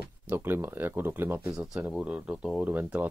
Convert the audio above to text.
Jako do klimatizace nebo do ventilace.